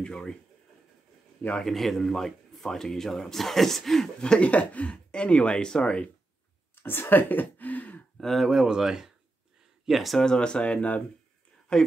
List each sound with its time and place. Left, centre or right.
0.0 s speech: centre
1.6 s speech: centre
4.2 s speech: left
6.7 s speech: left
8.2 s speech: centre
10.2 s speech: centre